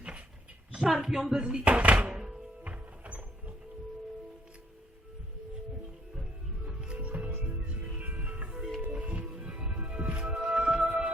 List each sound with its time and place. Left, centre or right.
0.8 s speech: centre
1.6 s music: right
2.6 s a sound: right
6.6 s music: right